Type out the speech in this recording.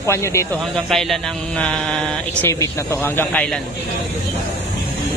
Kuha nyo dito hanggang kailan ang exhibit na to? Hanggang kailan?